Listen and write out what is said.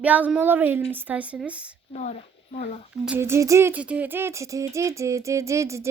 Biraz mola verelim isterseniz. Doğru. Mola.